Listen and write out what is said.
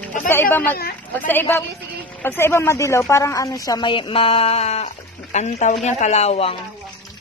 Pag sa iba madilaw, parang ano siya, anong tawag niyan, kalawang.